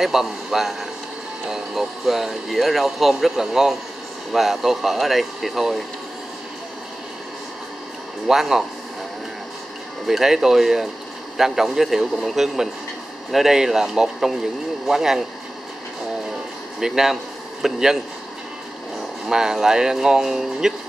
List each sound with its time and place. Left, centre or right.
0.0 s speech: centre
8.3 s speech: centre
10.0 s speech: centre
16.8 s speech: centre
19.2 s speech: centre